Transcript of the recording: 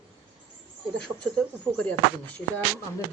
এটা সবচেয়ে উপকারী একটা জিনিস। এটা আপনি।